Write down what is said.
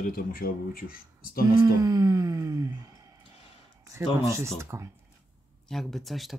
To musiałoby być już 100 na 100. Chyba na 100. Wszystko. Jakby coś, to.